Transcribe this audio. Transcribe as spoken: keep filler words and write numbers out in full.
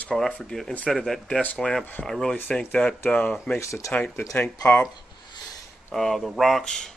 Called, I forget. Instead of that desk lamp, I really think that uh, makes the tank the tank pop. Uh, the rocks.